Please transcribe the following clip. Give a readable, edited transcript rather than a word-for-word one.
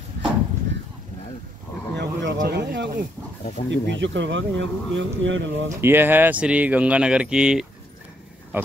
यह है श्री गंगानगर की।